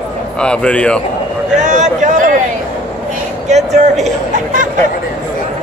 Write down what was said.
Video. Yeah, go. Get dirty.